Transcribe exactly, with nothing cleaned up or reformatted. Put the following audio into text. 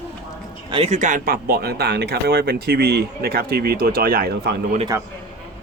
อันนี้คือการปรับเบาะต่างๆนะครับ ไม่ว่าเป็นทีวีนะครับทีวีตัวจอใหญ่ตรงฝั่งนู้นนะครับ